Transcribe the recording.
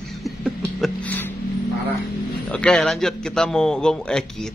Parah. Oke, lanjut. Kita mau.